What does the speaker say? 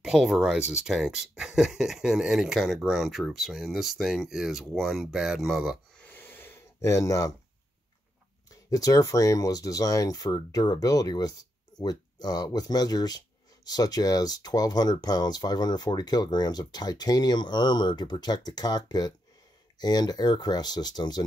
Pulverizes tanks and any kind of ground troops. And this thing is one bad mother. And its airframe was designed for durability with measures such as 1,200 pounds, 540 kilograms of titanium armor to protect the cockpit and aircraft systems.